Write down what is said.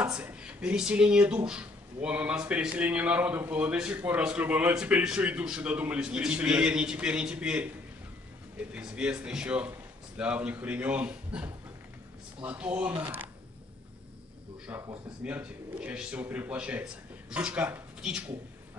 Переселение душ. Вон у нас переселение народов было до сих пор расхлебано, а теперь еще и души додумались Не переселять. Теперь, не теперь, не теперь. Это известно еще с давних времен. С Платона. Душа после смерти чаще всего перевоплощается в жучка, в птичку.